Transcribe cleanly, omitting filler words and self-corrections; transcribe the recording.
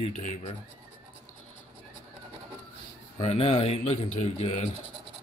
YouTuber. Right now, he ain't looking too good.